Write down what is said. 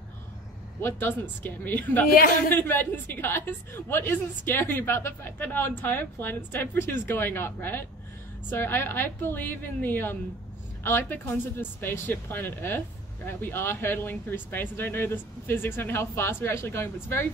What doesn't scare me about the climate emergency, guys? What isn't scary about the fact that our entire planet's temperature is going up, right? So I believe in the, I like the concept of spaceship planet Earth, right? We are hurtling through space. I don't know the physics on how fast we're actually going, but it's very